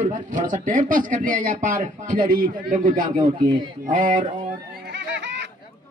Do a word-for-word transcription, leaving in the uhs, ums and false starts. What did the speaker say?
थोड़ा सा time pass कर रहे हैं यहाँ पर खिलाड़ी डंगुर गांव के ओर के और।